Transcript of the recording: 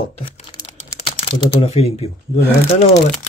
Ho contato una fila in più. 2,99.